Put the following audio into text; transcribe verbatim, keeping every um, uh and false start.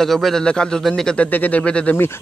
Like a rid of the college, the niggas that they get rid of me.